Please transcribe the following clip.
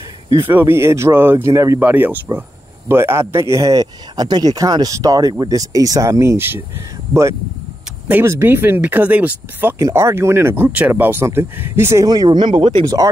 You feel me? And drugs and everybody else, bro. But I think it kind of started with this Ace Amin shit. But they was beefing because they was fucking arguing in a group chat about something. He said he don't even remember what they was arguing.